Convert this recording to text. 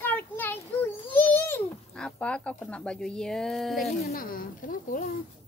Apa kau kena baju yen? Ndak ini kena. Kena aku lah.